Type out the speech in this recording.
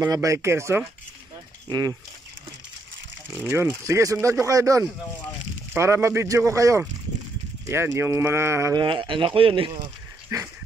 Mga bikers, oh. Yun. Sige, sundan ko kayo doon. Para ma-video ko kayo. Yan, yung mga anak ko yun eh.